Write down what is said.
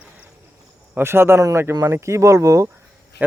অসাধারণ নাকি, মানে কি বলবো।